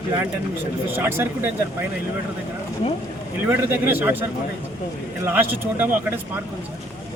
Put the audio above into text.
Plant and machine short circuit అయింది sir. పైన elevator దగ్గర షార్ట్ సర్క్యూట్ అయింది. లాస్ట్ చూడడం అక్కడే స్పార్క్ ఉంది సార్.